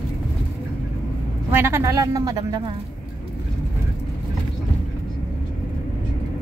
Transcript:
Kumay na kan alam na madamdama.